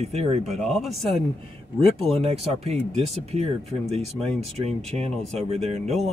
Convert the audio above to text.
Theory, but all of a sudden, Ripple and XRP disappeared from these mainstream channels over there. No